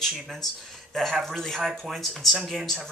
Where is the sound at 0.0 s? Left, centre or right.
Centre.